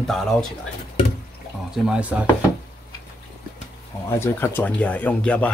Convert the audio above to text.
打捞起来，哦，这嘛爱杀起来，哦，爱这较专业，用夹仔。